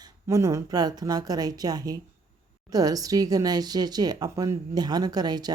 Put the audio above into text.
म्हणून प्रार्थना करायची आहे. तर श्री गणेशाचे आपण ध्यान करायचे.